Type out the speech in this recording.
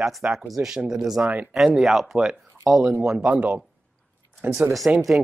That's the acquisition, the design, and the output all in one bundle. And so the same thing